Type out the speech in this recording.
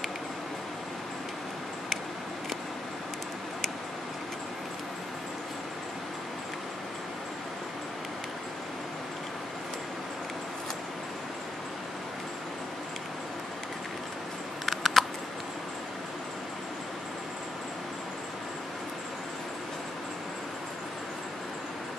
(no speech)